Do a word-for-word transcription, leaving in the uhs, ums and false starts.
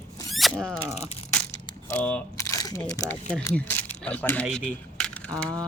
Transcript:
Oh, Oh, nail cutter niya. Pampan I D. Ah.